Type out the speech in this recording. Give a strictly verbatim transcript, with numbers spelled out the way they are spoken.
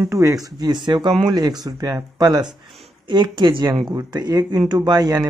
Into एक, क्योंकि सेब का मूल्य एक सौ रुपया है, प्लस एक के जी अंगूर, तो एक इंटू बाई यानी।